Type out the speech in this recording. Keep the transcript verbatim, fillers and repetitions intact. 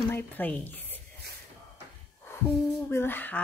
My place. Who will have